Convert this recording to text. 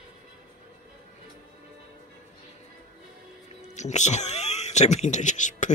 I'm sorry, I didn't mean to just push.